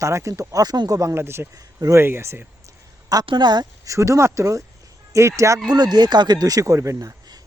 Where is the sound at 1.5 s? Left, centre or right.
Right.